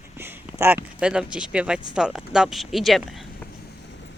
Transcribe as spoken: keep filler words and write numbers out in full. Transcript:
Tak, będą ci śpiewać sto lat. Dobrze, idziemy.